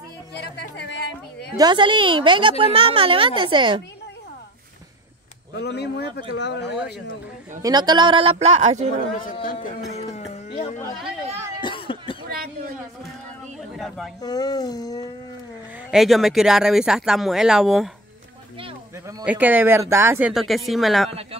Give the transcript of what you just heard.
Sí, quiero que se vea en video. Jocelyn, venga pues, mamá, levántese. No es lo mismo es para que lo abra la Y no que lo abra la plaza. Ay, sí, no. Yo me quiero ir a revisar esta muela, vos. Es que de verdad siento que sí me la...